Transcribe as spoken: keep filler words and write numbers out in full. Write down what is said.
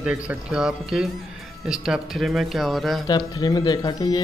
देख सकते हो आप कि स्टेप थ्री में क्या हो रहा है। स्टेप थ्री में देखा कि ये।